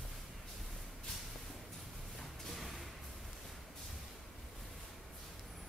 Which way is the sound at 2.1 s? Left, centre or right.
Centre.